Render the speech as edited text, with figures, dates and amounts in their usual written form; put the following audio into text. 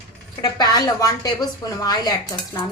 ఇక్కడ ప్యాన్లో 1 table spoon oil add చేస్తున్నాను.